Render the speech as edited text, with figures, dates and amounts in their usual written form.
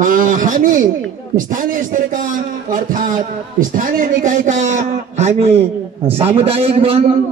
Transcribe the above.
हामी स्थानीय स्तरका अर्थात् स्थानीय निकायका हामी सामुदायिक वन।